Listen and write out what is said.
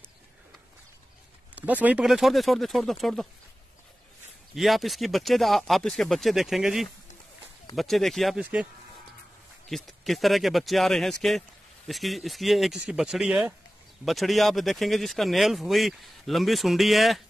बस वहीं पकड़े, छोड़ दे, छोड़ दे, छोड़ दो, छोड़ दो। ये आप इसकी बच्चे, आप इसके बच्चे देखेंगे जी, बच्चे देखिए आप इसके किस तरह के बच्चे आ रहे हैं इसके। इसकी ये एक इसकी बछड़ी है, बछड़ी आप देखेंगे जिसका नेल वही लंबी सुंडी है।